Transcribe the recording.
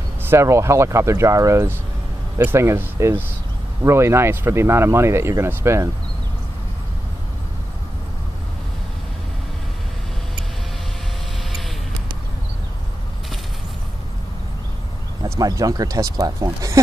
Several helicopter gyros. This thing is really nice for the amount of money that you're going to spend. That's my junker test platform.